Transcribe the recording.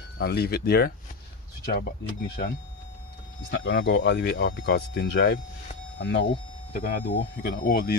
And leave it there. Switch off back the ignition. It's not gonna go all the way off because it's in drive. And now what you're gonna do, you're gonna hold these.